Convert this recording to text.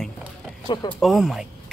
Oh my.